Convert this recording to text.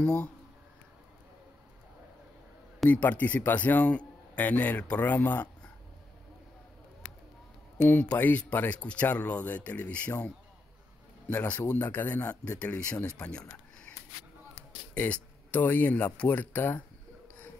Mi participación en el programa Un País para Escucharlo de televisión, de la segunda cadena de Televisión Española. Estoy en la puerta.